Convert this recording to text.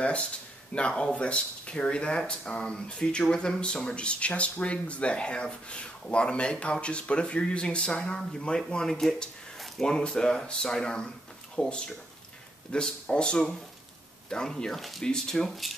Vest. Not all vests carry that feature with them. Some are just chest rigs that have a lot of mag pouches, but if you're using sidearm, you might want to get one with a sidearm holster. This also, down here, these two.